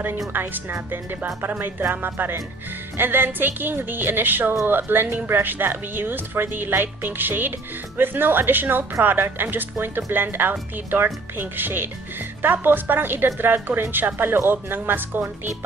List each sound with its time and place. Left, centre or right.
0.3 s a woman's voice: right